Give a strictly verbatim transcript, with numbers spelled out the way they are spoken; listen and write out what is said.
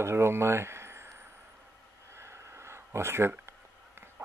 The runway. Or strip.